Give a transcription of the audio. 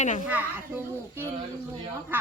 น่ะ ค่ะ สู่หมู่กิน หมู่